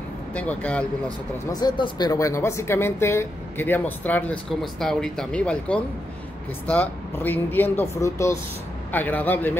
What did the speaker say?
Tengo acá algunas otras macetas, pero bueno, básicamente quería mostrarles cómo está ahorita mi balcón, que está rindiendo frutos agradablemente.